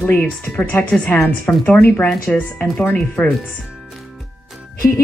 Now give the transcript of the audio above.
Leaves to protect his hands from thorny branches and thorny fruits. He